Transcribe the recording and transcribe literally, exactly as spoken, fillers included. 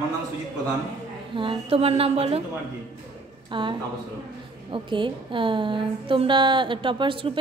আমার নাম সুজিত প্রধান। হ্যাঁ, তোমার নাম বলো। আর ওকে, তোমরা টপার্স গ্রুপে।